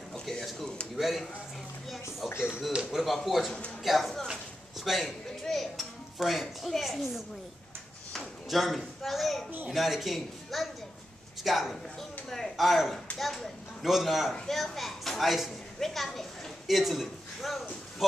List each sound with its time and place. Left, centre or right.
0.1 s a sound: centre
0.9 s a woman's voice: centre
2.2 s speech: left
2.7 s speech: centre
3.2 s a woman's voice: centre
5.4 s music: centre
6.1 s a woman's voice: centre
8.1 s a sound: centre
9.7 s a woman's voice: centre